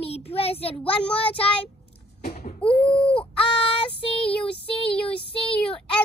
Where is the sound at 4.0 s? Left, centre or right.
Centre.